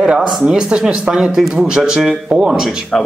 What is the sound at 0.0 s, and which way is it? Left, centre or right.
Speech, right.